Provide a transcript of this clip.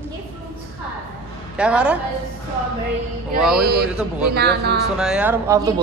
ये फ्रूट्स खा रहा है। क्या खा रहा है? स्ट्रॉबेरी, वाह भाई, ये तो बहुत बढ़िया फ्रूट सुना है यार। आप तो।